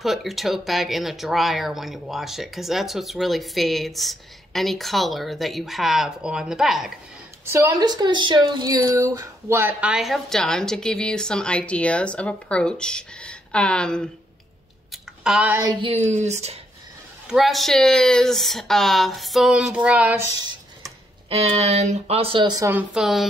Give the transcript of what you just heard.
Put your tote bag in the dryer when you wash it, because that's what's really fades any color that you have on the bag. So I'm just going to show you what I have done to give you some ideas of approach. I used brushes, foam brush, and also some foam.